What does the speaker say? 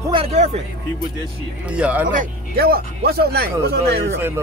Who got a girlfriend? He with that shit. Yeah, I know. Okay, get what? What's your name? What's your name?